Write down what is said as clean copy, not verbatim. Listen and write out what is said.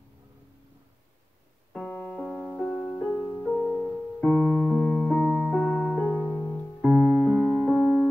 (no speech)